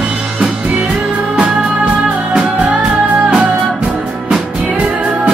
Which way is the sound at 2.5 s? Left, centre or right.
Right.